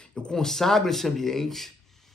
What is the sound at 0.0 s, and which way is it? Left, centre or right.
Speech, centre.